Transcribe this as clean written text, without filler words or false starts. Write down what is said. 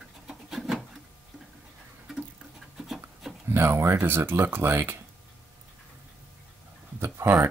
Now, where does it look like the part